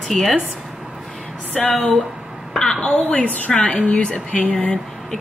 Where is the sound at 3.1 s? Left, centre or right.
Left.